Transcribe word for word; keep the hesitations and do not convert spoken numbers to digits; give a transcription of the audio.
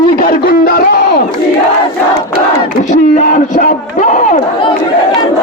লীগের গুন্ডারা হুঁশিয়ার সাবধান।